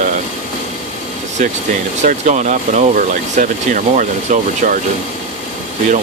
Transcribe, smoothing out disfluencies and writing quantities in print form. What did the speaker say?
16. If it starts going up and over like 17 or more, then it's overcharging. So you don't